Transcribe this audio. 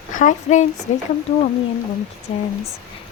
Hi friends, welcome to Ami and Bommi Kitchens.